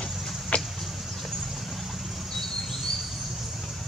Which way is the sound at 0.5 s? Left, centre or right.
Left.